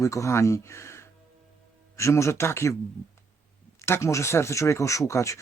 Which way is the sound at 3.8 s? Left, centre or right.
Left.